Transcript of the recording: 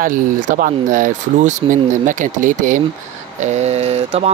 طبعا الفلوس من مكنة ال ATM. طبعا.